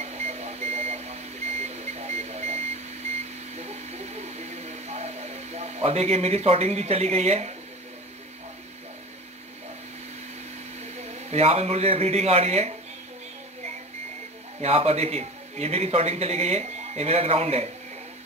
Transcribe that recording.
और देखिए मेरी शॉर्टिंग भी चली गई है। तो यहाँ पे मुझे रीडिंग आ रही है, यहाँ पर देखिए ये मेरी शॉर्टिंग चली गई है, ये मेरा ग्राउंड है।